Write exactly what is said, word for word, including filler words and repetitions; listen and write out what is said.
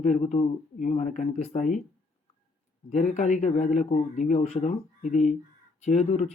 పెరుగుతూ ఇవి మనకు కనిపిస్తాయి. దీర్ఘకాలిక వ్యాధులకు దివ్య ఔషధం ఇది. చేదు రుచి.